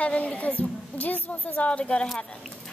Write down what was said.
Heaven because Jesus wants us all to go to heaven.